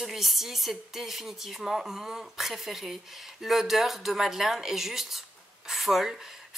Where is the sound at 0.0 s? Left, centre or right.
Centre.